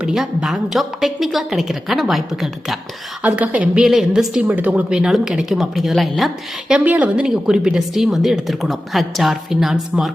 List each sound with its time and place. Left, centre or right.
0.2 s speech: centre
3.2 s a woman's voice: centre
3.8 s speech: centre
4.4 s a woman's voice: right; by 6.3 s centre
6.8 s a woman's voice: right
7.2 s speech: centre